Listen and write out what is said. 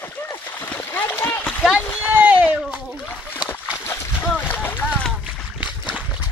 Gagné! Oh là là.